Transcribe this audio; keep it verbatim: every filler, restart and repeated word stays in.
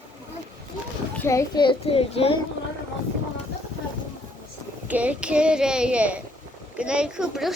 K K T C G K R Y Güney Kıbrıs.